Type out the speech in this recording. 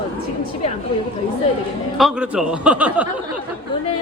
지금 집에 안 가고 여기 더 있어야 되겠네요. 아, 그렇죠. 너네.